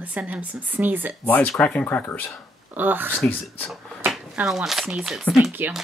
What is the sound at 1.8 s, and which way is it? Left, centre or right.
Speech, left.